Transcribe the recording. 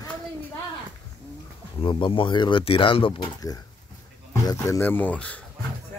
Nos vamos a ir retirando porque ya tenemos.